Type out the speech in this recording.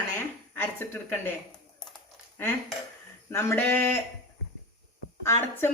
അരച്ചിട്ടെടുക്കണ്ടേ? നമ്മുടെ അടച്ച.